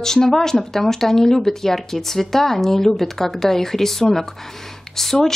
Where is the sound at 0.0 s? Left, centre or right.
Centre.